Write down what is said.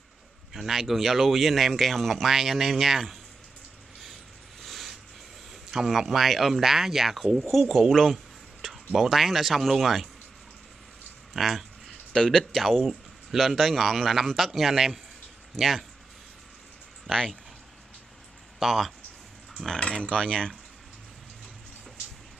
Hôm nay Cường giao lưu với anh em cây hồng ngọc mai nha anh em nha. Hồng ngọc mai ôm đá và khụ khú khụ luôn. Bộ tán đã xong luôn rồi. Từ đích chậu lên tới ngọn là 5 tấc nha anh em nha. Đây to anh em coi nha.